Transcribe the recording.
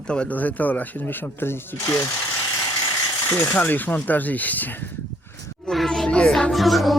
Gotowe do Zetora 7045. Przyjechali już montażyści. Już przyjechał.